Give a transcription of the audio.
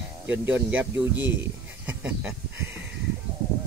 ย่นย่นยับยุยี่